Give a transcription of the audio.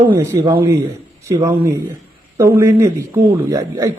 3ရဲ့ရှေ့ပေါင်း4ရဲ့ရှေ့ပေါင်း2ရဲ့3 4နှစ်ဒီ9လို့ရိုက်ပြီးအဲ့